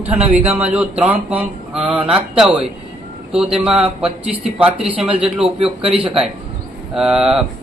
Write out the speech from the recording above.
ગુઠાના વીઘામાં જો 3 પંપ નાખતા હોય તો તેમાં 25થી 35 ml જેટલો ઉપયોગ કરી શકાય.